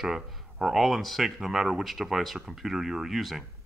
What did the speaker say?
Are all in sync no matter which device or computer you are using.